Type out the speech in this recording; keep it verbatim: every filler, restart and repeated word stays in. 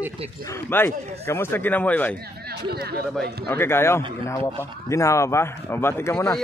Bay, kamusta kinabuhi, bay? Okay, bay. Okay kayo? Ginawa pa. Ginawa pa? O, bati ka muna.